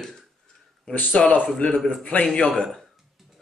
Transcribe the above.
I'm going to start off with a little bit of plain yogurt.